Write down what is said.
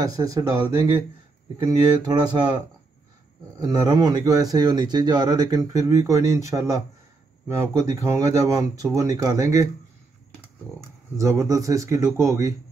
ऐसे ऐसे डाल देंगे, लेकिन ये थोड़ा सा नरम होने की वजह से ये नीचे जा रहा है, लेकिन फिर भी कोई नहीं, इंशाल्लाह मैं आपको दिखाऊंगा जब हम सुबह निकालेंगे तो ज़बरदस्त इसकी लुक होगी।